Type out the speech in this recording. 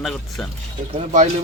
রান্না করতেছেন? এখানে বাইলে।